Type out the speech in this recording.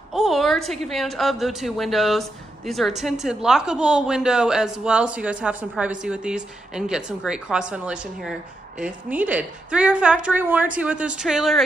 Or take advantage of the two windows. These are a tinted lockable window as well, so you guys have some privacy with these and get some great cross ventilation here if needed. 3-year factory warranty with this trailer.